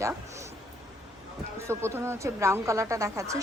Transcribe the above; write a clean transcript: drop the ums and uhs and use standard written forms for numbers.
So প্রথমে হচ্ছে brown কালারটা দেখাচ্ছি।